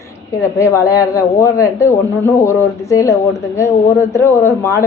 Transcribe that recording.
கீழே போய் விளையாடுறேன் ஓடுறேன்ட்டு ஒன்று ஒன்று ஒரு ஒரு திசையில் ஓடுதுங்க. ஒரு ஒருத்தரும் ஒரு ஒரு மாடல்.